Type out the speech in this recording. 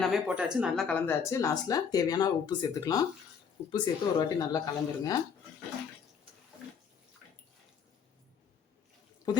எல்லாமே போட்டாச்சு, நல்லா கலந்தாச்சு. லாஸ்ட்டில் தேவையான உப்பு சேர்த்துக்கலாம். உப்பு சேர்த்து ஒரு வாட்டி நல்லா கலந்துருங்க.